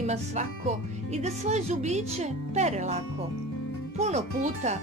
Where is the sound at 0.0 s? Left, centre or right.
Centre.